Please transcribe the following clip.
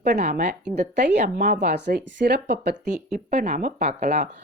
இப்போ நாம் இந்த தை அமாவாசை சிறப்பை பற்றி இப்போ நாம் பார்க்கலாம்.